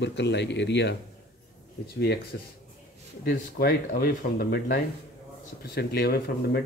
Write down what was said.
Tubercle-like area which we access. It is quite away from the midline, sufficiently away from the midline.